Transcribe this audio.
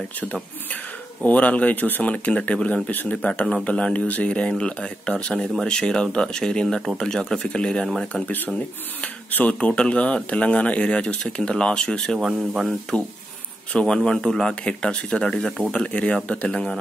చూద్దాం. ఓవరాల్గా ఇది చూస్తే మనకి కింద టేబుల్ కనిపిస్తుంది, pattern of the land use area in hectares అనేది, మరి share in the total geographical area అని మనకి కనిపిస్తుంది. సో టోటల్గా తెలంగాణ ఏరియా చూస్తే కింద లాస్ట్ చూస్తే 112, so 112 lakh hectares is that is the total area of the Telangana.